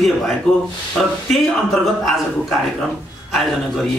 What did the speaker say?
भएको र त्यही अन्तर्गत आजको कार्यक्रम आयोजना गरिएको।